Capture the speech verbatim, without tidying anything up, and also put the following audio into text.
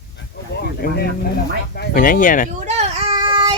อืม มันยังเฮียน่ะ อยู่เด้ออาย